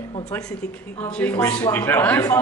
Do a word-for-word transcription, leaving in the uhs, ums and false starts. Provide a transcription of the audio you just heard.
On dirait que c'est écrit. En vieux Oui, c'est écrit en vieux.